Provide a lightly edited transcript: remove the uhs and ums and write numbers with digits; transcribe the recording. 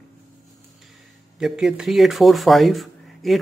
जबकि 3845।